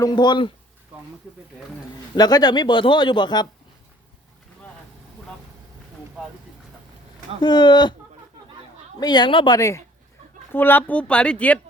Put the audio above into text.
ลุงพล แล้วก็จะมีเบอร์โทรอยู่บ่ครับ เออ ไม่อย่างเนาะบ่นี่ ผู้รับปูปาริจิต